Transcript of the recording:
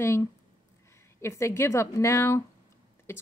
If they give up now, it's